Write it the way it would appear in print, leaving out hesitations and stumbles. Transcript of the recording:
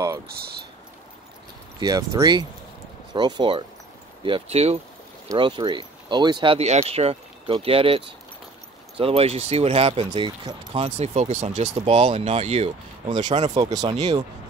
Dogs. If you have three, throw four. If you have two, throw three. Always have the extra, go get it. So otherwise you see what happens. They constantly focus on just the ball and not you. And when they're trying to focus on you,